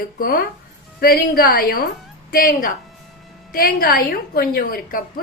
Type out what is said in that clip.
இருக்கும். பெருங்காயம், தேங்காயும் கொஞ்சம் ஒரு கப்பு.